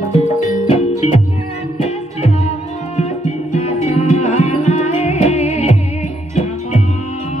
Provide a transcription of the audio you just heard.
Sasalae.